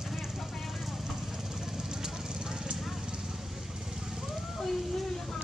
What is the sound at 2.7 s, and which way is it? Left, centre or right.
Clip-clop, centre.